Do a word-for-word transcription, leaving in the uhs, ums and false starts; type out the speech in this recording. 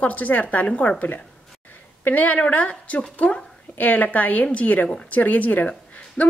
കുറച്ച് ചേർത്താലും കുഴപ്പമില്ല. പിന്നെ ഞാനിവിടെ ചുക്കും ഏലക്കായയും ജീരകവും, ചെറിയ ജീരകം, ഇത്.